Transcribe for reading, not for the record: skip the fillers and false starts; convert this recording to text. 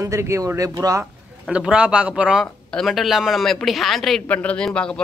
வந்திருக்கு ஒரு புறா. அந்த புறாவை பார்க்க போகிறோம். அது மட்டும் இல்லாமல் நம்ம எப்படி ஹேண்ட் ரைட் பண்ணுறதுன்னு பார்க்க போகிறோம்.